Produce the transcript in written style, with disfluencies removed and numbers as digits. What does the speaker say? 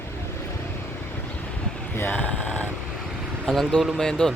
Yan. Hanggang dulo mo yan doon.